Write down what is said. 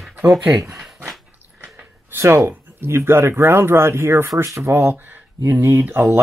Okay, so you've got a ground rod here. First of all, you need a